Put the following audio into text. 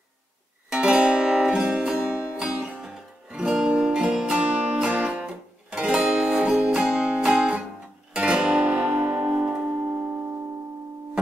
(no speech)